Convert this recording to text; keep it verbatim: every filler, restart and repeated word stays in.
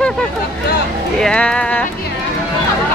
Ya.